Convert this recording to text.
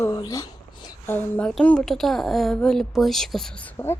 Böyle. Baktım burada da böyle bağış kasası var.